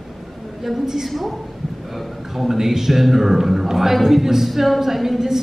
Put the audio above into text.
L'aboutissement A culmination or an of my previous arrival point? Films. I mean, this.